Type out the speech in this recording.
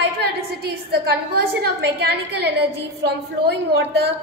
Hydroelectricity is the conversion of mechanical energy from flowing water